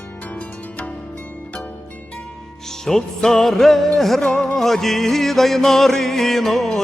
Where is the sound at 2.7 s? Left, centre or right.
Centre.